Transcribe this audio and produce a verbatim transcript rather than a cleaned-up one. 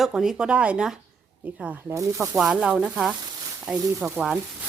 อะกว่านี้ก็ได้นะ นี่ค่ะ แล้วนี่ผักหวานเรานะคะ ไอ้นี่ผักหวาน